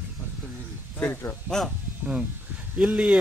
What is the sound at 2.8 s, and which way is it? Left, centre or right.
Speech, centre.